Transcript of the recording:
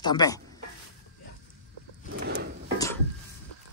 També.